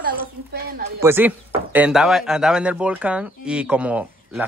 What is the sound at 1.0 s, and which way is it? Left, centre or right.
Speech, centre.